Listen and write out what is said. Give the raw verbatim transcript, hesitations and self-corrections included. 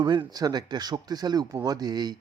রুবেনসন একটা শক্তিশালী উপমা দিয়ে এই।